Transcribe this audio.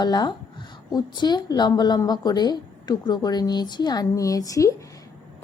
কলা উচ্ছে লম্বা লম্বা করে টুকরো করে নিয়েছি, আর নিয়েছি।